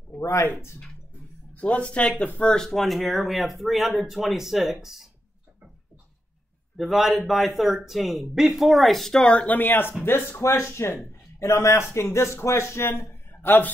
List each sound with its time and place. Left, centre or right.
0.2 s speech: left
1.6 s speech: left; by 4.7 s centre
6.8 s speech: centre
9.5 s a man's voice: left